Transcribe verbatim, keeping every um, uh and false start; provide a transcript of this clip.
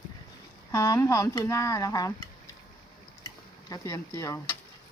หอมหอมทูน่านะคะ กระเทียมเจียว